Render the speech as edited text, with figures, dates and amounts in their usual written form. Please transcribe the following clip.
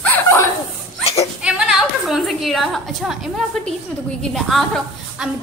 एमन आपका कौन सा कीड़ा है? अच्छा एमन आपका टीथ में तो कोई कीड़ा आँख।